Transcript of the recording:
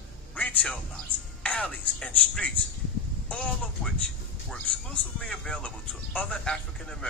Retail lots, alleys, and streets, all of which were exclusively available to other African Americans.